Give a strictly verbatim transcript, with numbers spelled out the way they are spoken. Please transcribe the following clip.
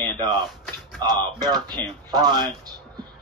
And uh, uh, American Front.